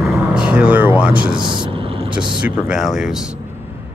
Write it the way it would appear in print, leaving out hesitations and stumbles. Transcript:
Killer watches, just super values.